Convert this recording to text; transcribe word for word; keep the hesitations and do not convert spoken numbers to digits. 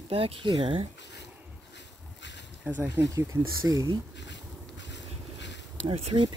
Back here, as I think you can see, are three